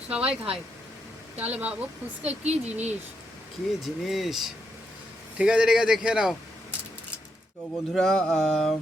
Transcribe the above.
সবাই খায়, তাহলে ভাবো ফুচকা কি জিনিস। কি জিনিস। ঠিক আছে, ঠিক আছে, খেয়ে নাও। তো বন্ধুরা,